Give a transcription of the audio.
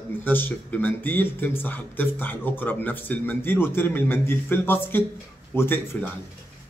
متنشف بمنديل، تمسح، تفتح الاكره بنفس المنديل وترمي المنديل في ال basket وتقفل عليه.